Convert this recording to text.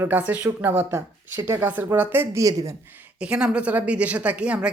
গাছের শুকনা পাতা, সেটা গাছের গোড়াতে দিয়ে দিবেন। এখানে আমরা যারা বিদেশে থাকি আমরা।